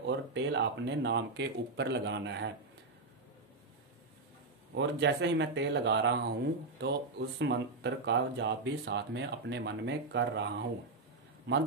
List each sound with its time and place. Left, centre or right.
0.0 s speech: right
4.7 s speech: right